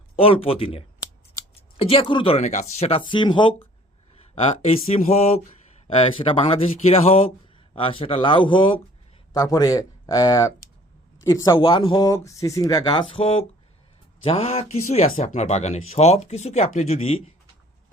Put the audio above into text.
অল্প দিনে যে কোনো ধরনের গাছ, সেটা সিম হোক, এই সিম হোক, সেটা বাংলাদেশি ক্ষীরা হোক, সেটা লাউ হোক, তারপরে ইপসা ওয়ান হোক, সিসিংরা গাছ হোক, যা কিছুই আছে আপনার বাগানে, সব কিছুকে আপনি যদি